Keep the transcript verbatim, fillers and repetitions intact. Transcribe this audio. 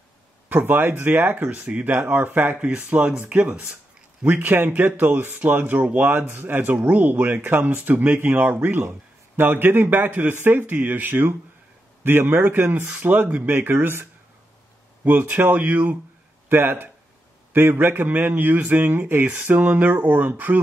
provides the accuracy that our factory slugs give us. We can't get those slugs or wads as a rule when it comes to making our reload. Now, getting back to the safety issue, the American slug makers will tell you that they recommend using a cylinder or improved